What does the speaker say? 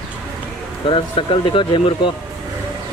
थोड़ा सा शकल देखो झेमुर को।